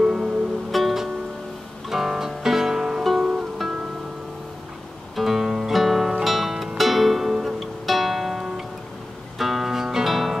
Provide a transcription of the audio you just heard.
(no speech)